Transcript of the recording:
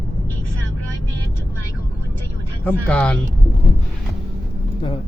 อีก 300 เมตร จุดหมายของคุณจะอยู่ทาง ทำการ นะฮะ